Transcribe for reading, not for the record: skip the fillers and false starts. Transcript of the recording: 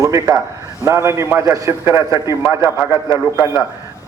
भूमिका नानांनी माझ्या शेतकऱ्यासाठी, माझ्या भागातल्या लोकांना.